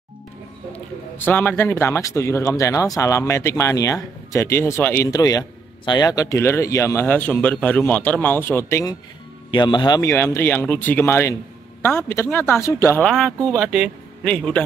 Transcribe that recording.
Selamat datang di Pertamax 7.com channel, salam Matic Mania. Jadi sesuai intro ya, saya ke dealer Yamaha Sumber Baru Motor mau syuting Yamaha Mio M3 yang ruji kemarin. Tapi ternyata sudah laku Pak De. Nih udah.